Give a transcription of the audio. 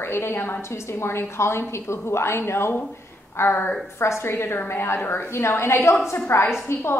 8 a.m. on Tuesday morning calling people who I know are frustrated or mad or, you know, and I don't surprise people.